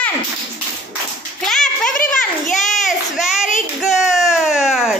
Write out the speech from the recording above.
Clap everyone. Yes, very good.